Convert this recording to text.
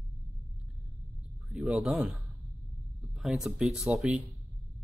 It's pretty well done. The paint's a bit sloppy.